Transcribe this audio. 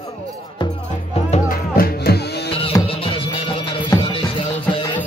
جناب قمر حسنین المعروف شانی سیال صاحب۔